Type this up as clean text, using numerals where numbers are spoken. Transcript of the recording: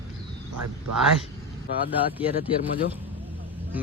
ભાઈ ભાઈ, આદા અત્યારમાં જો.